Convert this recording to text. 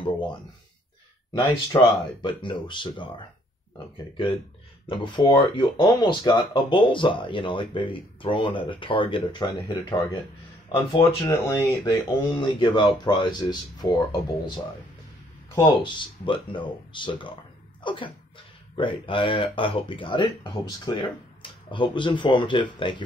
Number 1, nice try, but no cigar. Okay, good. Number 4, you almost got a bullseye, like maybe throwing at a target or trying to hit a target. Unfortunately, they only give out prizes for a bullseye. Close, but no cigar. Okay, great. I hope you got it. I hope it's clear. I hope it was informative. Thank you.